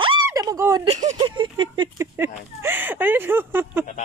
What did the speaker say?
Ah, damagod! Ayun o.